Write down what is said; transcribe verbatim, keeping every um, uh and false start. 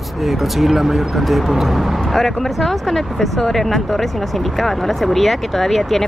eh, conseguir la mayor cantidad de puntos, ¿no? Ahora, conversábamos con el profesor Hernán Torres y nos indicaba, ¿no?, la seguridad que todavía tiene.